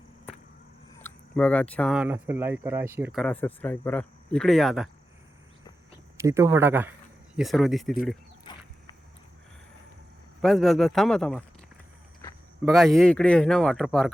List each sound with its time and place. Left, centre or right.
0.9 s speech: centre
6.1 s speech: centre
8.5 s a sound: centre
10.4 s speech: centre
12.6 s speech: centre